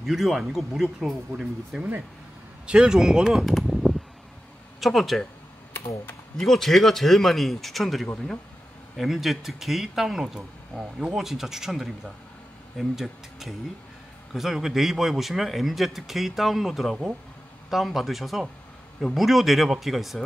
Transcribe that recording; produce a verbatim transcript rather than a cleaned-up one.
유료 아니고 무료 프로그램이기 때문에 제일 좋은 거는 첫 번째, 어, 이거 제가 제일 많이 추천드리거든요. 엠제트케이 다운로드. 어, 요거 진짜 추천드립니다. 엠제트케이. 그래서 여기 네이버에 보시면 엠제트케이 다운로드라고 다운받으셔서 무료 내려받기가 있어요.